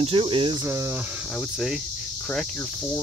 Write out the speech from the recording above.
Two is, I would say, crack your